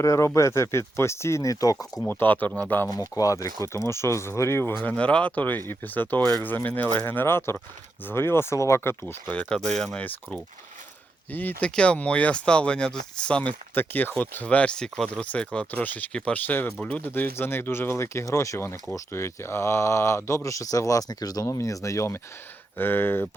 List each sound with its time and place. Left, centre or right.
0.0 s speech: left
2.0 s speech: left
3.2 s speech: left
4.8 s speech: centre; by 9.3 s left
9.3 s speech: centre
10.0 s speech: left
13.7 s speech: left
14.4 s speech: centre; by 22.2 s left
22.8 s speech: left